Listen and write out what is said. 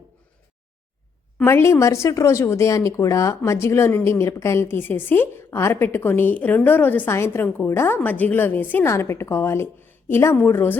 మళ్ళీ మరుసటి రోజు ఉదయాన్ని కూడా మజ్జిగలో నుండి మిరపకాయలను తీసేసి ఆరపెట్టుకొని రెండో రోజు సాయంత్రం కూడా మజ్జిగలో వేసి నానపెట్టుకోవాలి. ఇలా 3 రోజులు.